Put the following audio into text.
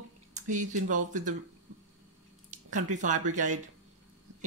He's involved with the Country Fire Brigade.